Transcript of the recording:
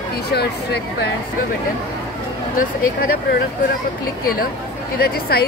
T shirt, track pant सगळं भेटेल. Plus एखाद्या प्रोडक्टवर आपण क्लिक केलं की त्याची साईज.